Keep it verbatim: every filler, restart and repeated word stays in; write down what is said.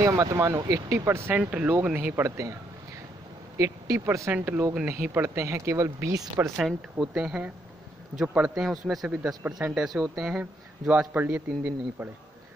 या मत मानो, अस्सी परसेंट लोग नहीं पढ़ते हैं, अस्सी परसेंट लोग नहीं पढ़ते हैं, केवल बीस परसेंट होते हैं जो पढ़ते हैं। उसमें से भी दस परसेंट ऐसे होते हैं जो आज पढ़ लिए तीन दिन नहीं पढ़े।